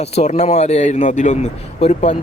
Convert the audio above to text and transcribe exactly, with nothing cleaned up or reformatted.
സ്വർണ്ണമാലയായിരുന്നു അതിലൊന്ന്. ഒരു.